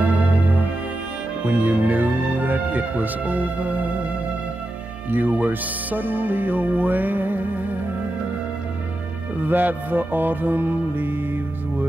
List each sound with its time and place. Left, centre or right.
0.0 s music: right
1.4 s speech: right
5.1 s speech: right
9.4 s speech: right